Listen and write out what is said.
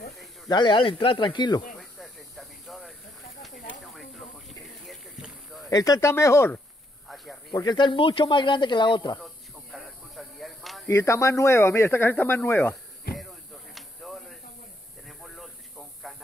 Dale, dale, entra tranquilo. Esta está mejor, porque esta es mucho más grande que la otra. Y está más nueva, mira, esta casa está más nueva.